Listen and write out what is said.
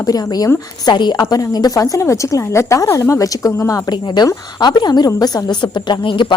அபிராமியும் சரி அப்ப நாங்க இந்த ஃபங்க்ஷனை வச்சுக்கலாம் இல்ல, தாராளமா வச்சுக்கோங்கம்மா அப்படின்னதும் அபிராமி ரொம்ப சந்தோஷப்படுறாங்க. இங்க.